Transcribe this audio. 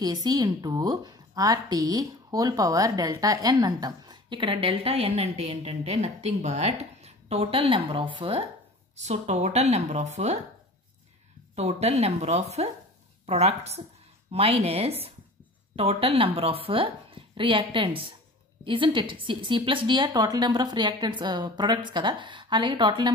Kc into RT whole power delta n అంటాం. ఇక్కడ delta ఎన్ అంటే ఏంటంటే nothing but total number of, so total number of products minus total number of reactants, isn't it? C plus D are total number of reactants, products కదా. అలాగే total.